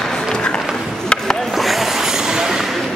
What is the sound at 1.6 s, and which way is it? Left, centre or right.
Vehicle, centre.